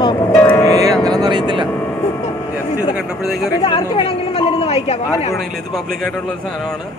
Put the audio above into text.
അങ്ങനൊന്നും അറിയത്തില്ല. ജസ്റ്റ് ഇത് കണ്ടപ്പോഴത്തേക്ക് ആർക്ക് വേണമെങ്കിലും വന്നിരുന്ന് വായിക്കാം. ആർക്ക് വേണമെങ്കിലും. ഇത് പബ്ലിക്കായിട്ടുള്ള ഒരു സാധനമാണ്.